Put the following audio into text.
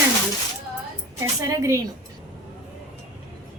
అండి, పెసర గ్రీన్.